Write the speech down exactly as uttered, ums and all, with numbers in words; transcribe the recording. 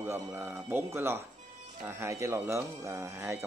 Gồm là bốn cái loa, à, hai cái loa lớn là hai.